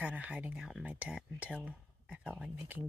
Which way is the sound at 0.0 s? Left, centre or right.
Right.